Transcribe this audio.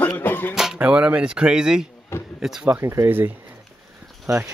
And what I mean, it's crazy. It's fucking crazy. Like.